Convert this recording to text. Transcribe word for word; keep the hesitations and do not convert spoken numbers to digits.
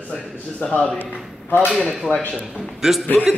It's like, it's just a hobby. Hobby and a collection. This, look at